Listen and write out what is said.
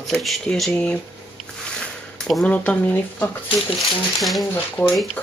24. Pomelo tam měli v akci, teď už nevím za kolik.